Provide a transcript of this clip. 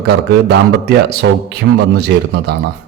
ദാമ്പത്യ സൗഖ്യം വന്നു ചേരുന്നതാണ്.